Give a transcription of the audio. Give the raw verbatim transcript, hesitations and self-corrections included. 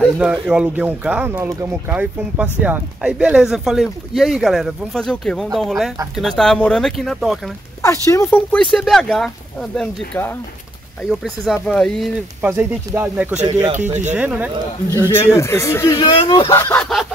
Aí eu aluguei um carro, nós alugamos um carro e fomos passear. Aí beleza, eu falei, e aí galera, vamos fazer o quê? Vamos dar um rolê? Porque nós tava morando aqui na Toca, né? Partimos, fomos conhecer B H, andando de carro. Aí eu precisava ir fazer identidade, né? Que eu cheguei aqui indigeno, né? Indigeno. Indigeno!